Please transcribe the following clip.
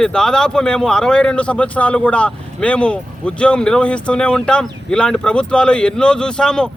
దాదాపు మేము 62 సంవత్సరాలు కూడా మేము ఉద్యోగం నిర్వహిస్తూనే ఉంటాం. ఇలాంటి ప్రభుత్వాలు ఎన్నో చూసాము.